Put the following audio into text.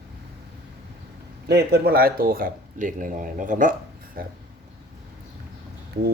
เลขเพิ่นว่าหลายตัวครับ เลขน้อยๆเนาะครับเนาะครับ